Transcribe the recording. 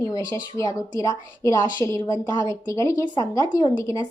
ನೀವು ಯಶಸ್ವಿಯಾಗುತ್ತೀರಾ. ಈ ರಾಶಿಯಲ್ಲಿರುವಂತಹ ವ್ಯಕ್ತಿಗಳಿಗೆ ಸಂಗಾತಿಯೊಂದಿಗಿನ.